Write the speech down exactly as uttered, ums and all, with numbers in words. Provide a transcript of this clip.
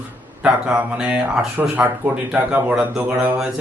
টাকা, মানে আটশো ষাট কোটি টাকা বরাদ্দ করা হয়েছে।